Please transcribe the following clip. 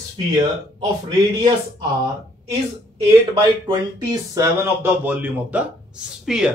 Sphere of radius r is 8 by 27 of the volume of the sphere.